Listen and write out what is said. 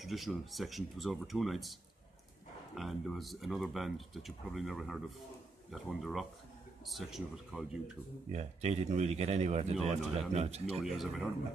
Traditional section. It was over 2 nights, and there was another band that you probably never heard of that won the rock section of it called U2. Yeah, they didn't really get anywhere, did they, after that night? Nobody has ever heard of them.